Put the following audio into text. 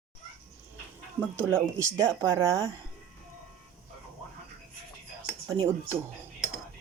Magtula og isda para paniudto.